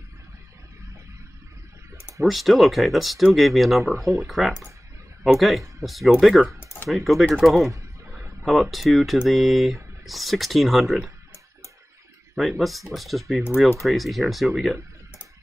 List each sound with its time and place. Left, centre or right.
2.2 s speech: centre
6.6 s typing: left
6.9 s speech: centre
12.4 s speech: centre